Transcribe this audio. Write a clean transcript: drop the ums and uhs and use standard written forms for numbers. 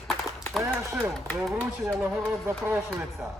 Першим до вручення нагород запрошується.